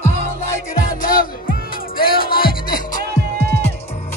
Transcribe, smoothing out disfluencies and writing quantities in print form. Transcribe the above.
I don't like it, I love it. They don't like it.